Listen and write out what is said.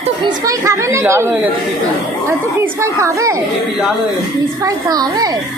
তো fish fry খাবে নাকি? লাল হয়ে গেছে পিপি। এত ফিশ ফ্রাই খাবে? পিপি লাল হয়ে গেছে। ফিশ ফ্রাই খাবে?